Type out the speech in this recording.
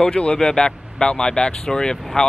Told you a little bit about my backstory of how